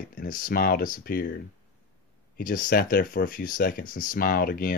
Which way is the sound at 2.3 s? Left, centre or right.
Left.